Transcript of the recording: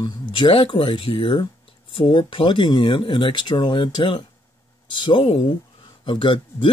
jack right here for plugging in an external antenna. So I've got this.